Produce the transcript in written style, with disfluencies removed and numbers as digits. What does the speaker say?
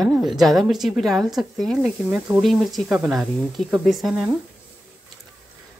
है ना। ज़्यादा मिर्ची भी डाल सकते हैं, लेकिन मैं थोड़ी मिर्ची का बना रही हूँ क्योंकि बेसन है ना।